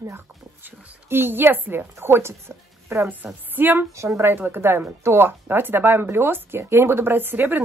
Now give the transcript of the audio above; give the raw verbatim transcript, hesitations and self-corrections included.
Мягко получилось. И если хочется прям совсем Shine Bright Like a Diamond, то давайте добавим блески. Я не буду брать серебряный.